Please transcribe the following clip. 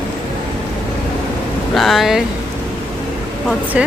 প্রায় হচ্ছে।